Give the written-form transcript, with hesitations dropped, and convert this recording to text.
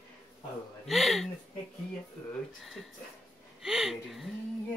और है किया।